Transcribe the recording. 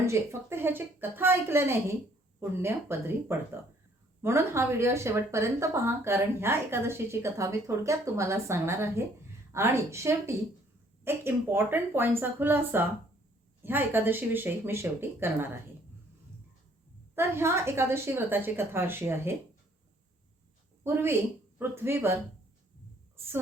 म्हणजे फक्त ह्याची कथा ऐकल्यानेही पुण्य पदरी पडतं. म्हणून हा व्हिडिओ शेवटपर्यंत पहा, कारण ह्या एकादशीची कथा मी थोडक्यात तुम्हाला सांगणार आहे आणि शेवटी एक इम्पॉर्टंट पॉईंटचा खुलासा ह्या एकादशीविषयी मी शेवटी करणार आहे. तर ह्या एकादशी व्रताची कथा अशी आहे. पूर्वी पृथ्वीवर